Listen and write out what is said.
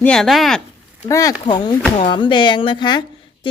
เนี่ยรากของหอมแดงนะคะ